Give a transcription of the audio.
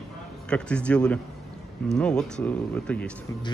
Как-то сделали. Но вот это есть.